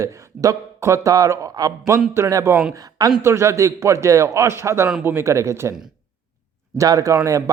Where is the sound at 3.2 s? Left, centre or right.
Right.